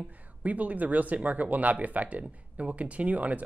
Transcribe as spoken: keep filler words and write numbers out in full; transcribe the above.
We believe the real estate market will not be affected and will continue on its